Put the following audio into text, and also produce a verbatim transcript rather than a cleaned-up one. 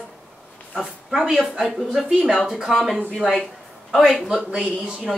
A, probably a, it was a female to come and be like, all right, look, ladies, you know,